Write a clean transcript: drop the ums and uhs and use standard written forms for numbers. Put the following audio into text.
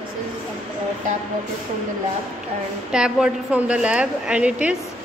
This is tap water from the lab, and tap water from the lab, and it is